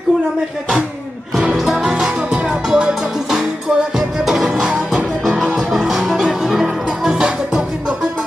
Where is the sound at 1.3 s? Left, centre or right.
Centre.